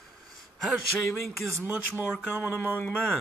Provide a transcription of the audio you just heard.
Head shaving is much more common among men.